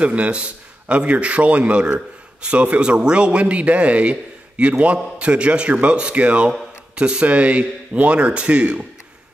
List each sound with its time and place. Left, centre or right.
0.0 s a man's voice: right